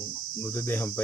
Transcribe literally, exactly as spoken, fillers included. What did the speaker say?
మృతదేహంపై.